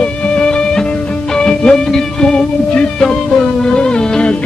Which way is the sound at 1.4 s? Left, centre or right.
Centre.